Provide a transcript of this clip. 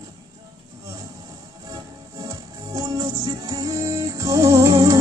U noći tiho.